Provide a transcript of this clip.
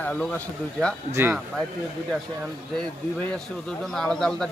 লোক আসে দুইটা। জি। হ্যাঁ, বাইরে থেকে দুইটা আসে। এখন যে দুই ভাই আসছে ওদের জন্য আলাদা আলাদা।